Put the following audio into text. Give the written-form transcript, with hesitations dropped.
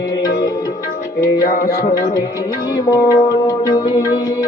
এই আসনে মন তুমি।